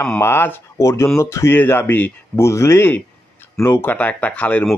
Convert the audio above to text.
মাছ ওর জন্য থুয়ে যাবি, বুঝলি? নৌকাটা একটা খালের মুখ।